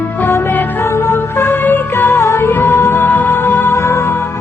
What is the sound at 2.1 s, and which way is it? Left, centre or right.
Music, left.